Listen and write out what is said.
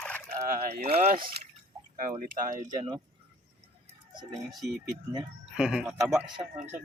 Ayos. Kahuli tayo dyan, oh. Sila yung sipit niya. Mataba siya.